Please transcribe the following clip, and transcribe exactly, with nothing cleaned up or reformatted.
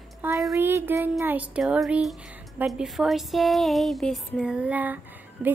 I read a nice story, but before say Bismillah.